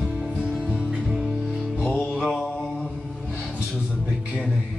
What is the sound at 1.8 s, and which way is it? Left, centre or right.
Music, left.